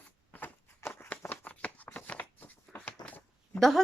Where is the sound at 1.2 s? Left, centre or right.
Left.